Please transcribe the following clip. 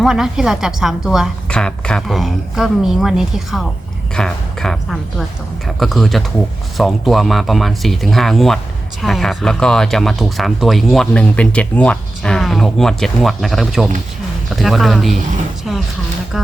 งวดเนาะที่เราจับสามตัว ครับครับผม ใช่ก็มีงวดนี้ที่เข้า ครับครับ สามตัวตรง ครับก็คือจะถูก 2 ตัวมาประมาณ 4-5 งวด ใช่ นะครับ ค่ะ แล้วก็จะมาถูก 3 ตัวอีกงวดหนึ่งเป็น 7 งวด ใช่ เป็น 6 งวด 7 งวดนะครับท่านผู้ชม ใช่ ก็ถือว่าเดินดี ใช่ค่ะ แล้วก็